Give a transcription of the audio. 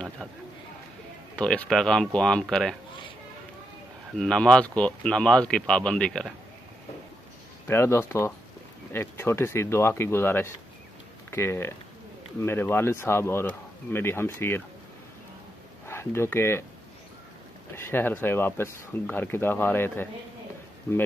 चाहते हैं तो इस पैगाम को आम करें, नमाज की पाबंदी करें। प्यारे दोस्तों, एक छोटी सी दुआ की गुजारिश कि मेरे वालिद साहब और मेरी हमशीर जो कि शहर से वापस घर की तरफ आ रहे थे।